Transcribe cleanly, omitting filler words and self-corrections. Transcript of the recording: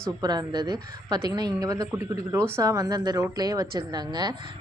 சூப்பராக இருந்தது. பார்த்திங்கன்னா இங்கே வந்து குட்டி குட்டி ரோஸாக வந்து அந்த ரோட்லேயே வச்சுருந்தாங்க.